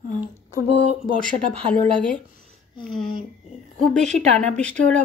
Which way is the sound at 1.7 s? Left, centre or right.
Centre.